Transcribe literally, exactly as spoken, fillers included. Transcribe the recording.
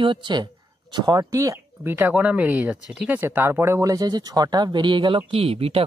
হচ্ছে? ছটি বিটা কণা বেরিয়ে যাচ্ছে, ঠিক আছে? তারপরে বলেছে যে ছটা বেরিয়ে গেল কি বিটা।